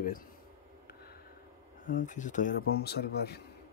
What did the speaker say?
Ah, quizás todavía lo podemos salvar.